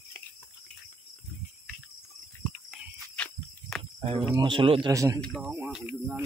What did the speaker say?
Ay, mga sulod tres.